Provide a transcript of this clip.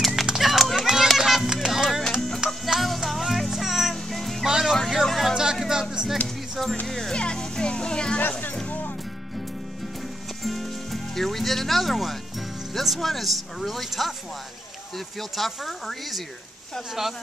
No, we're gonna have to. That was a hard time. Come on over here. We're going to talk about this next piece over here. Yeah. Here we did another one. This one is a really tough one. Did it feel tougher or easier? Tougher.